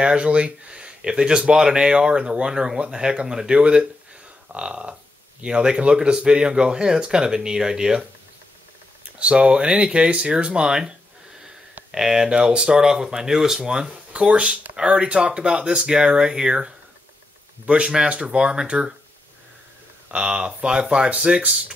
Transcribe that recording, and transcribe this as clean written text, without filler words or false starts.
Casually. If they just bought an AR and they're wondering what in the heck I'm going to do with it, you know, they can look at this video and go, hey, that's kind of a neat idea. So in any case, here's mine. And we'll start off with my newest one. Of course, I already talked about this guy right here, Bushmaster Varminter, 5.56,